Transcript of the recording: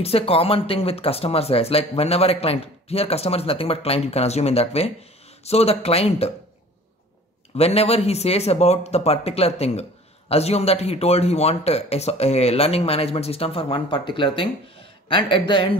It's a common thing with customers, guys. Like whenever a client, here customer is nothing but client, you can assume in that way. So the client, whenever he says about the particular thing, assume that he told he want a learning management system for one particular thing, and at the end